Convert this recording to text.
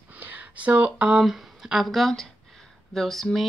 So I've got those